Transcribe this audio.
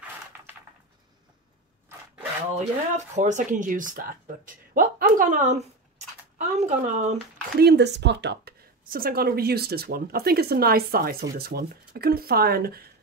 Well, yeah, of course I can use that, but, well, I'm gonna clean this pot up since I'm gonna reuse this one. I think it's a nice size on this one. I couldn't find